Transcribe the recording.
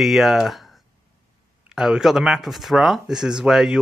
We've got the map of Thra. This is where you